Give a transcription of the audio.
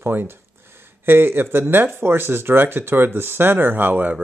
Point. Hey, if the net force is directed toward the center, however,